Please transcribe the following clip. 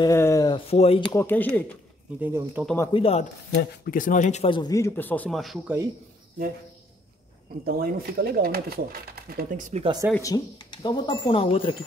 for aí de qualquer jeito, entendeu? Então tomar cuidado, né? Porque senão a gente faz o vídeo, o pessoal se machuca aí, né? Então aí não fica legal, né, pessoal? Então tem que explicar certinho. Então eu vou estar pondo a outra aqui.